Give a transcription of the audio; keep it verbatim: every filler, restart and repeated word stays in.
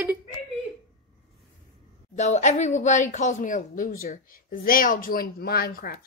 Maybe. Though everybody calls me a loser, because they all joined Minecraft.